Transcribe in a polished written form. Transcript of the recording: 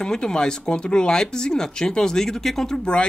Muito mais contra o Leipzig na Champions League do que contra o Brighton.